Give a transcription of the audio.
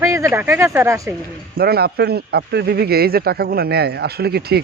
যে ঢাকা গেছে আর আসেনি। ধরেন আপনার বিবিকে এই যে টাকাগুলো নেয়, আসলে কি ঠিক?